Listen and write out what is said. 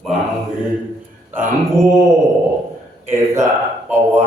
ဗန္တိ သံဃော အဇပဝ